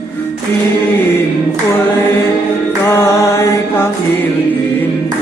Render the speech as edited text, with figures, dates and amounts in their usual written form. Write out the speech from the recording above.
金花在江有。